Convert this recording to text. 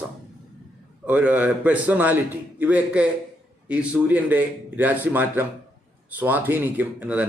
ഒരു പേഴ്സണാലിറ്റി, ഇവയൊക്കെ ഈ സൂര്യന്റെ രാശിമാറ്റം സ്വാധീനിക്കും എന്ന് തന്നെ.